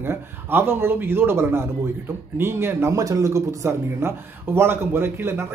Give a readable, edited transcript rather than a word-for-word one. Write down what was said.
அவங்களும் இதோட பலனை அனுபவிக்கட்டும். நீங்கள் நம்ம சேனலுக்கு புதுசாக இருந்தீங்கன்னா வழக்கம் போல கீழே நிறைய